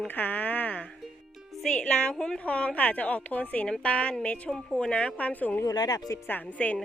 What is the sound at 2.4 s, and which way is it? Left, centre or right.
A woman's voice, left.